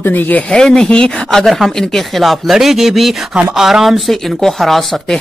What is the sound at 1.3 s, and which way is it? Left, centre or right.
Speech, centre.